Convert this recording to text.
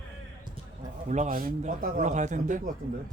올라가야 되는데. 올라가야 되는데. 안될 것 같던데.